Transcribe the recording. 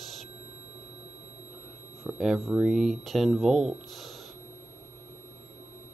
For every 10 volts.